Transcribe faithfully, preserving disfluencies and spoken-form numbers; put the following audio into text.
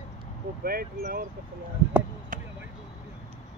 वो बैट ना और कसना।